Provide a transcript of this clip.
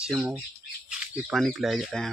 भी पानी पिलाया जा रहा है।